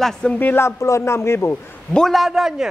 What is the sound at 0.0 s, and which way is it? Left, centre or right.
Speech, centre.